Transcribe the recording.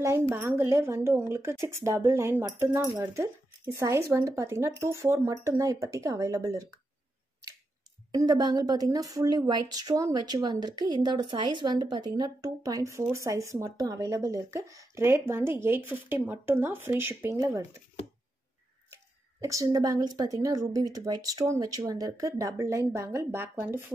Line பேங்கிளே வந்து உங்களுக்கு 699 மட்டும்தான் வருது. சைஸ் வந்து பார்த்திங்கன்னா 24 மட்டும்தான் இப்போதைக்கு அவைலபிள் இருக்குது. இந்த பேங்கிள் பார்த்திங்கன்னா fully white stone வச்சு வந்திருக்கு. இதோட சைஸ் வந்து பார்த்திங்கன்னா 2.4 சைஸ் மட்டும் அவைலபிள் இருக்குது. ரேட் வந்து 850 மட்டும்தான், ஃப்ரீ ஷிப்பிங்கில் வருது. நெக்ஸ்ட் இந்த பேங்கிள்ஸ் பார்த்திங்கன்னா Ruby with white stone வச்சு வந்திருக்கு. Double line bangle, back வந்து.